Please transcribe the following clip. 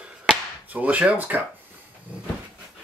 So all the shelves cut.